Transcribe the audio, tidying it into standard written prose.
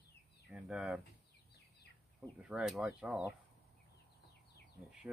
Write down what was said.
And hope this rag lights off. It should.